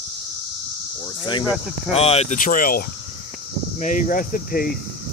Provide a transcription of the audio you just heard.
Poor thing. All right, the trail. May rest in peace.